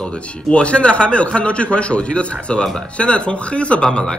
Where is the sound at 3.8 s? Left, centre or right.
Left.